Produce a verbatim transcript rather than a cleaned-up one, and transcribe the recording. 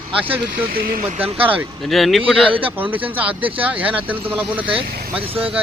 अशा व्यक्तीवर तुम्ही मतदान करावे. मी म्हणजे निकुट अयोध्या फाउंडेशनचा अध्यक्ष ह्या नात्याने तुम्हाला बोलत आहे. माझे सहकारी.